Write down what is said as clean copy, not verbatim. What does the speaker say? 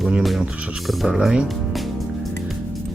Gonimy ją troszeczkę dalej.